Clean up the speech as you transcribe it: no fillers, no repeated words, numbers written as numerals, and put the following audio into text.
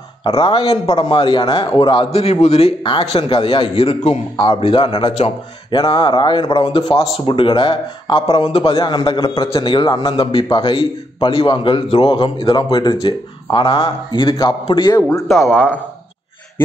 ராயன் படம் மாதிரியான ஒரு அதிரி புதிரி ஆக்ஷன் கதையாக இருக்கும் அப்படி தான் நினச்சோம். ஏன்னா ராயன் படம் வந்து ஃபாஸ்ட் ஃபுட்டு கடை, அப்புறம் வந்து பார்த்தீங்கன்னா அங்கே நடக்கிற பிரச்சனைகள், அண்ணன் தம்பி பகை, பழிவாங்கல், துரோகம், இதெல்லாம் போயிட்டு இருந்துச்சு. ஆனால் இதுக்கு அப்படியே உல்டாவா.